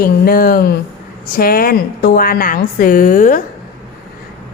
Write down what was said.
งหนึ่ง เช่น ตัวหนังสือ